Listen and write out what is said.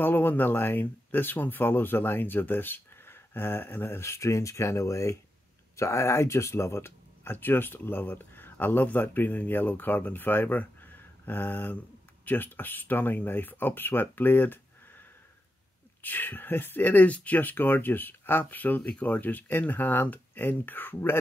Following the line, this one follows the lines of this in a strange kind of way. So I just love it. I just love it. I love that green and yellow carbon fibre. Just a stunning knife. Upswept blade. It is just gorgeous. Absolutely gorgeous. In hand, incredible.